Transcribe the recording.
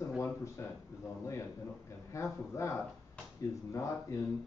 Than 1% is on land, and half of that is not in